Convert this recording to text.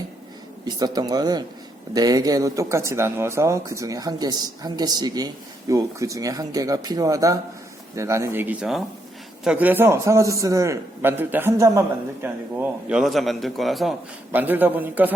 있었던 거를 네 개로 똑같이 나누어서 그 중에 한 개씩이 그 중에 한 개가 필요하다, 네, 라는 얘기죠. 자, 그래서 사과 주스를 만들 때 한 잔만 만들 게 아니고 여러 잔 만들 거라서 만들다 보니까.